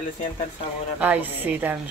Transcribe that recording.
Le sienta el sabor a la comida. Ay, sí, tan.